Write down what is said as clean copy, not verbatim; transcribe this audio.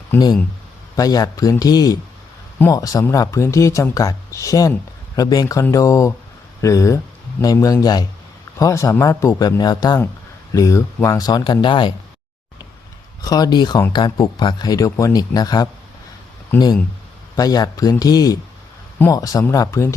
1. ประหยัดพื้นที่ เหมาะสำหรับพื้นที่จำกัด เช่น ระเบียงคอนโด หรือในเมืองใหญ่ เพราะสามารถปลูกแบบแนวตั้ง หรือวางซ้อนกันได้ ข้อดีของการปลูกผักไฮโดรโปนิกนะครับ 1. ประหยัดพื้นที่ เหมาะสำหรับพื้น